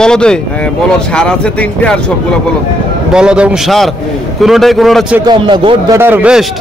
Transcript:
বলদে? হ্যাঁ, বলদ সার আছে তিনটে, আর সবগুলো বলদ। বলদ এবং সার কোনোটাই কোনোটার চেয়ে কম না। Goat better best.